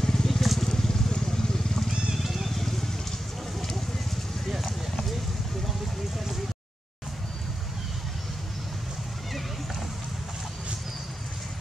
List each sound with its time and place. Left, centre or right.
0.0 s vehicle: centre
0.3 s vehicle: centre
0.6 s vehicle: centre
2.1 s a sound: centre